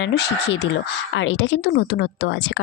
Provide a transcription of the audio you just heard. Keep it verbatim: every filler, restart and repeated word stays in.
শিখিয়ে দিল। আর এটা কিন্তু নতুনত্ব আছে।